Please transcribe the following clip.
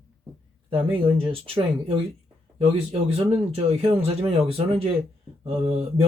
그다음에 이건 이제 strength. 여기서는 저 형용사지만 여기서는 이제.